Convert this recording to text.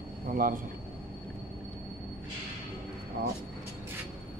然后拉出来，好。